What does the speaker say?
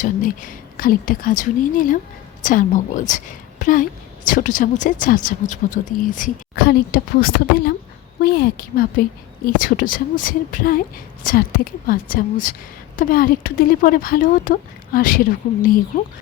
জন্যে। খানিকটা কাজু নিয়ে নিলাম, 4 মগজ, প্রায় ছোটো চামচের 4 চামচ মতো দিয়েছি। খানিকটা পোস্ত দিলাম ওই একই মাপে, এই ছোটো চামচের প্রায় 4 থেকে 5 চামচ। তবে আরেকটু দিলে পরে ভালো হতো, আর সেরকম নেই গো।